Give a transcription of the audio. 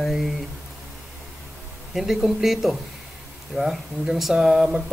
Ay hindi kumpleto, di ba? Hanggang sa.